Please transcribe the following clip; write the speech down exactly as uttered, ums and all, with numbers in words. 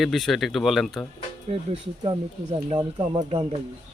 এই বিষয়টা একটু বলেন তো। এই বিষয়টা আমি তো জানি না, আমি তো আমার দান দাই।